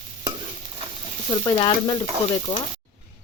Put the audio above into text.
ಸ್ವಲ್ಪ ಇದಾದ್ಮೇಲೆ ರುಬ್ಕೋಬೇಕು.